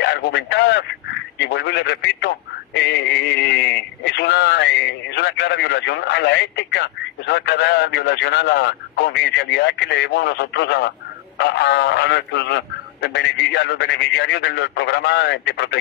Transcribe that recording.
Argumentadas, y vuelvo y le repito, es una clara violación a la ética, es una clara violación a la confidencialidad que le debemos nosotros a los beneficiarios del programa de protección.